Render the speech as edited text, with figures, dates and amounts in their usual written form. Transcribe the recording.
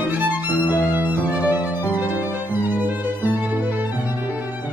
(no speech)